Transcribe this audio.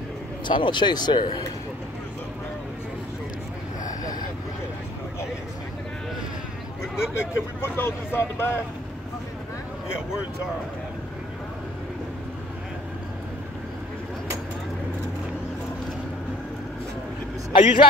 Tunnel Chaser. Can we put those inside the bag? Yeah, we're in time. Are you driving?